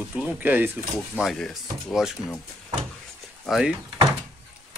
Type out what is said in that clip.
Não quer isso que o porco emagrece. Lógico que não. Aí.